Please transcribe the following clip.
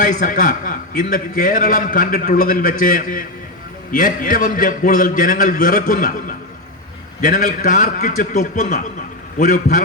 സർക്കാർ ഇന്ന് കേരളം കണ്ടിട്ടുള്ളതിൽ വെച്ച് ഏറ്റവും കൂടുതൽ ജനങ്ങൾ വെറുക്കുന്ന, ജനങ്ങൾ കാർക്കിച്ച് തുപ്പുന്ന ഒരു.